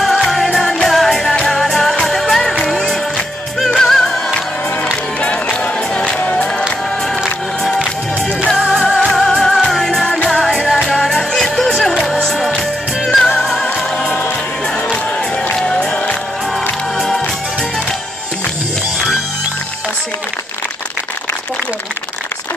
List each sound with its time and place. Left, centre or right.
0.0 s music: centre
5.2 s music: left
8.8 s music: centre
9.3 s music: centre
10.0 s music: left
10.3 s music: centre
15.5 s music: left